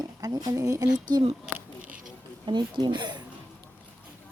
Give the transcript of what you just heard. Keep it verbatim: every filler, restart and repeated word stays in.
อันนี้ อันนี้ อันนี้จิ้ม อันนี้จิ้ม